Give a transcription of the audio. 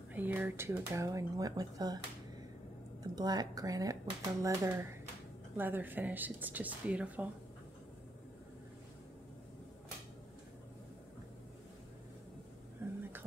a year or two ago and went with the black granite with the leather finish. It's just beautiful. And the